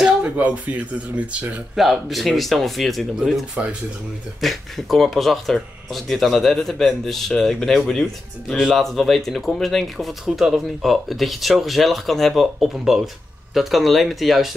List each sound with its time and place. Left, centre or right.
0.0 s speech: centre
1.8 s speech: centre
3.6 s speech: centre
4.4 s speech: centre